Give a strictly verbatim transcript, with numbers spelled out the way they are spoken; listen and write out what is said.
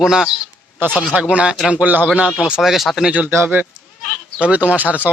না, তার সাথে থাকবো না, এরকম করলে হবে না। তোমার সবাইকে সাথে নিয়ে চলতে হবে, তবে তোমার সাথে।